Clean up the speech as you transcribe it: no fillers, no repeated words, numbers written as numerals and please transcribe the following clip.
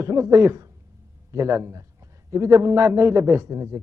Zayıf gelenler. Bir de bunlar neyle beslenecek?